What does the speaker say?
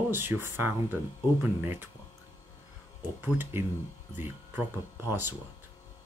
You found an open network or put in the proper password.